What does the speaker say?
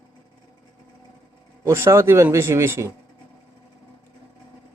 উৎসাহ দিবেন বেশি বেশি।